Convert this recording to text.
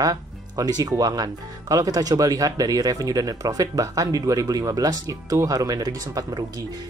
kondisi keuangan. Kalau kita coba lihat dari revenue dan net profit, bahkan di 2015 itu Harum Energi sempat merugi.